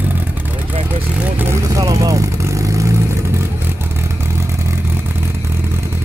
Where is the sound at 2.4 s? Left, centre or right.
Right.